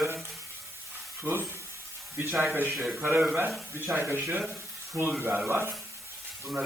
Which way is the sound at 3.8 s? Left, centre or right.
Right.